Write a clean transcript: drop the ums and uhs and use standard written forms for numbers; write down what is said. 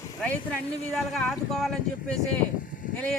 రైతును అన్ని విధాలుగా ఆదుకోవాలని చెప్పేసి.